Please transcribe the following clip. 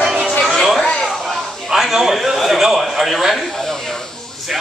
You know it? I know it. You know it. Are you ready? I don't know it.